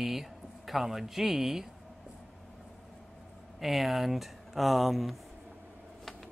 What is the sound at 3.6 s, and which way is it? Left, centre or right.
Speech, centre.